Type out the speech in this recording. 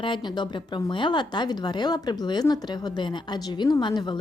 Попередньо добре промила та відварила приблизно 3 години, адже він у мене великий.